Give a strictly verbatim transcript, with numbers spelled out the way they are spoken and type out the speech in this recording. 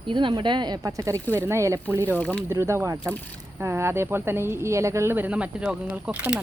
ഇത് നമ്മുടെ പച്ചക്കറിക്ക് വരുന്ന ഇലപ്പുള്ളി രോഗം, ദ്രുതവാട്ടം, അതേപോലെ തന്നെ ഈ ഇലകളിൽ വരുന്ന മറ്റ് രോഗങ്ങൾക്കൊക്കെ.